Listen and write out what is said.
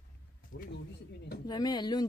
جميع اللون.